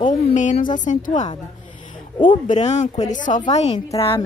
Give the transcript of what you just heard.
Ou menos acentuada. O branco, ele só vai entrar,